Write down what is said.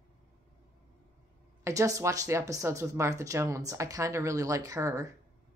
I just watched the episodes with Martha Jones. I kind of really like her.